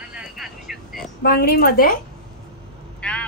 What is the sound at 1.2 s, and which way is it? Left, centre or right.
Speech, left.